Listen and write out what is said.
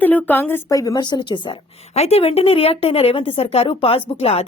కాంగ్రెస్ పై విమర్శలు చేశారు. అయితే వెంటనే రియాక్ట్ అయిన రేవంత్ సర్కారు పాస్బుక్ల.